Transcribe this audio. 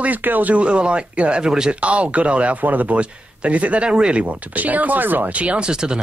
These girls who are like, you know, everybody says, oh, good old Alf, one of the boys. Then you think they don't really want to be. She answers quite right. She answers to the